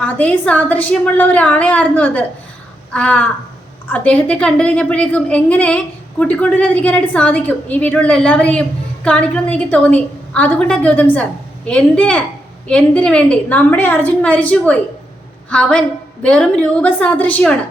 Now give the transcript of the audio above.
അതേ സാദൃശ്യമുള്ള ഒരാളെ ആയിരുന്നു അത്. അദ്ദേഹത്തെ കണ്ടു കഴിഞ്ഞപ്പോഴേക്കും എങ്ങനെ കൂട്ടിക്കൊണ്ടുവരാതിരിക്കാനായിട്ട് സാധിക്കും? ഈ വീട്ടിലുള്ള എല്ലാവരെയും കാണിക്കണമെന്ന് എനിക്ക് തോന്നി. അതുകൊണ്ടാണ് ഗൗതം സാർ. എന്തിനു വേണ്ടി? നമ്മുടെ അർജുൻ മരിച്ചുപോയി. അവൻ വെറും രൂപസാദൃശ്യമാണ്.